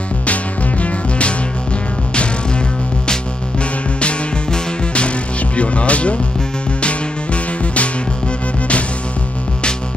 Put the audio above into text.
Spionage.